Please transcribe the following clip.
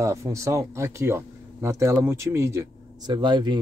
Função aqui, ó, na tela multimídia. Você vai vir